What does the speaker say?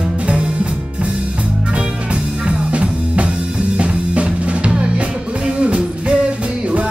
I get the blues, get me.